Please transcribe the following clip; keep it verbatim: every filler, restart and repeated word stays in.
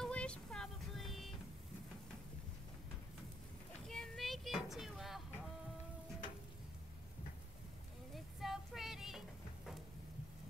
Wish probably. It can make into a heart. And it's so pretty.